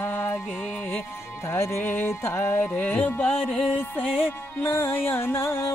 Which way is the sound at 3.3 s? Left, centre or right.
Centre.